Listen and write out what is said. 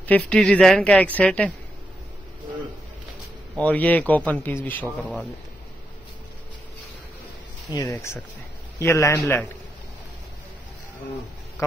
50 design का एक set है और ये एक ओपन पीस भी शो करवा देते हैं। ये देख सकते हैं, ये लैम्ब लाइट।